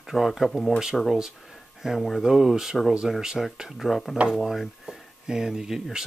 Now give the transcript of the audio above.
Draw a couple more circles, and where those circles intersect, drop another line, and you get your